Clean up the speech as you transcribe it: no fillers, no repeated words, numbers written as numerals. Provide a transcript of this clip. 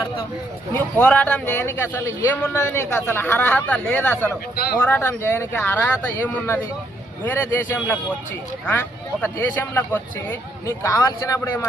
నీవు పోరాటం చేయనికి అసలు ఏమున్నది? నీకు అసలు అర్హత లేదు. అసలు పోరాటం చేయనికి అర్హత ఏమున్నది? వేరే దేశంలోకి వచ్చి, ఒక దేశంలోకి వచ్చి నీకు కావాల్సినప్పుడు ఏమన్నా.